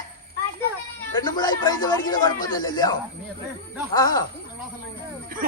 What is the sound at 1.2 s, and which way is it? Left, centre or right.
Speech, centre.